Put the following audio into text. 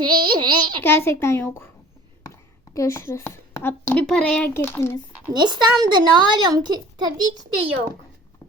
Gerçekten yok. Görüşürüz. Bir parayı hak ettiniz. Ne sandın oğlum? Tabii ki de yok.